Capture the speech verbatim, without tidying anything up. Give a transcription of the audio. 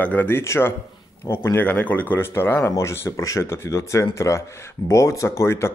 Gradića, oko njega nekoliko restorana, može se prošetati do centra Bovca koji također.